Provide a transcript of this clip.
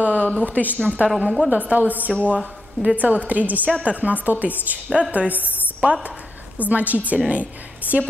2002 году осталось всего 2,3 на 100 тысяч, да, то есть спад значительный. Все